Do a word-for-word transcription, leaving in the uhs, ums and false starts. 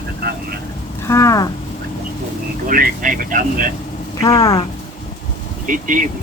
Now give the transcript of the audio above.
เข้านะ ค่ะ ส่งตัวเลขให้ประจำเลย ค่ะ ทิที่